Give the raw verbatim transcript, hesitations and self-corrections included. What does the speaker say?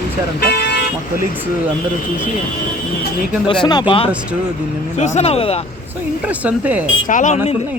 చూశారంట. మా కొలీగ్స్ అందరూ చూసి, "నీకెందుకు వస్తున్నా బా. ఇంట్రెస్ట్ దీని మీద?" చూస్తున్నావు కదా. సో ఇంట్రెస్ట్ అంతే. చాలా ఉండింది. మనకున్న.